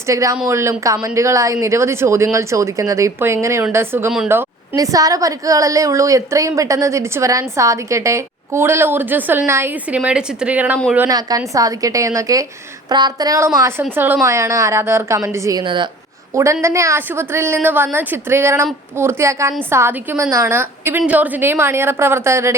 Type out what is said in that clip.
ഇൻസ്റ്റഗ്രാമുകളിലും കമന്റുകളായി നിരവധി ചോദ്യങ്ങൾ ചോദിക്കുന്നത്. ഇപ്പോൾ എങ്ങനെയുണ്ട്, സുഖമുണ്ടോ, നിസ്സാര പരിക്കുകളല്ലേ ഉള്ളൂ, എത്രയും പെട്ടെന്ന് തിരിച്ചു വരാൻ സാധിക്കട്ടെ, കൂടുതൽ ഊർജ്ജസ്വലനായി സിനിമയുടെ ചിത്രീകരണം മുഴുവനാക്കാൻ സാധിക്കട്ടെ എന്നൊക്കെ പ്രാർത്ഥനകളും ആശംസകളുമായാണ് ആരാധകർ കമന്റ് ചെയ്യുന്നത്. ഉടൻ തന്നെ ആശുപത്രിയിൽ നിന്ന് വന്ന് ചിത്രീകരണം പൂർത്തിയാക്കാൻ സാധിക്കുമെന്നാണ് ബിബിൻ ജോർജിന്റെയും അണിയറ പ്രവർത്തകരുടെയും.